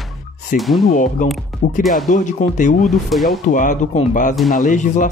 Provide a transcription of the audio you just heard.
Segundo o órgão, o criador de conteúdo foi autuado com base na legislação.